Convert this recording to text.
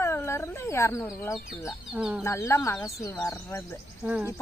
இருந்து 200 கிலோக்குள்ள நல்ல மகசூல் வர்றது. இப்போ.